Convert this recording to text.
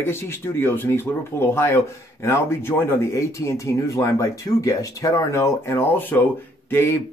Legacy Studios in East Liverpool, Ohio, and I'll be joined on the AT&T Newsline by two guests, Ted Arnau and also Dave